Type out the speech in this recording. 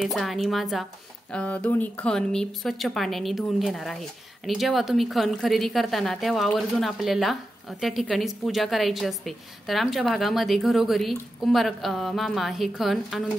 आणि माझा दोन्ही खण मी स्वच्छ पाण्याने धुवून घेणार आहे. आणि जेव्हा तुम्ही खण खरेदी करताना तेव्हा आवर्जून आपल्याला त्या ठिकाणीच पूजा करायची असते. तर आमच्या भागामध्ये घरोघरी कुंभार मामा हे खण आणून.